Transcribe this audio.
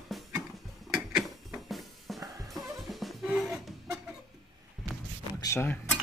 Like so.